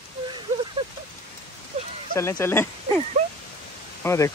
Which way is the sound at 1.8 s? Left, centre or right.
Right.